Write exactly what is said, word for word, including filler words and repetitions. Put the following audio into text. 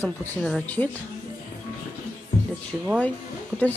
Sunt puțin răcit. Vedeți și voi. Putem.